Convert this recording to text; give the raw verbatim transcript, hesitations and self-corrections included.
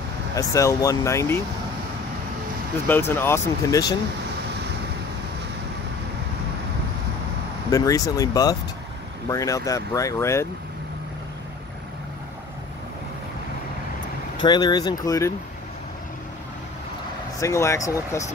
S L one ninety. This boat's in awesome condition. Been recently buffed, bringing out that bright red. Trailer is included. Single axle, custom.